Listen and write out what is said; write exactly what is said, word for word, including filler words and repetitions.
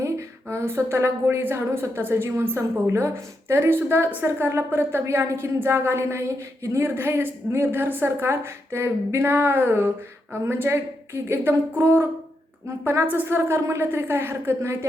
स्वतःला गोळी झाडून स्वतःचं जीवन संपवलं. तरीसुद्धा सरकारला परत आणखीन जाग आली नाही. ही निर्धाय निर्धार सरकार ते बिना म्हणजे की एकदम क्रूरपणाचं सरकार म्हणलं तरी काय हरकत नाही.